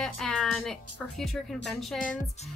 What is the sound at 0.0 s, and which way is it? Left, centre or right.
A woman's voice, centre.